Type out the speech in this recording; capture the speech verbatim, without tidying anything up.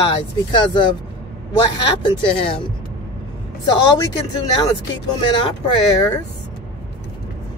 Because of what happened to him. So all we can do now is keep him in our prayers.